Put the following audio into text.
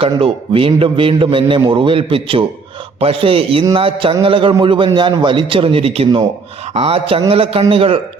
കണ്ടു, വീണ്ടും വീണ്ടും എന്നെ മുറിവേൽപ്പിച്ചു. പക്ഷേ ഇന്ന് ആ ചങ്ങലകൾ മുഴുവൻ ഞാൻ വലിച്ചെറിഞ്ഞിരിക്കുന്നു. ആ ചങ്ങലക്കണ്ണികൾ.